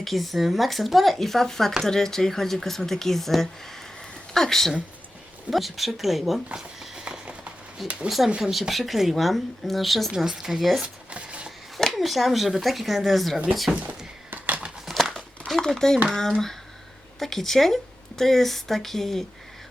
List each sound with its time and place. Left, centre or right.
0.0 s speech: centre
7.8 s speech: centre
10.8 s a sound: right
11.8 s speech: centre
13.8 s thunk: right
15.1 s crumpling: centre
16.1 s speech: centre